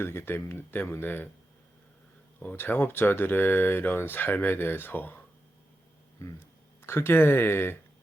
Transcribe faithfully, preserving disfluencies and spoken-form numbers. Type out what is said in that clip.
때문에 어, 자영업자들의 이런 삶에 대해서 음, 크게.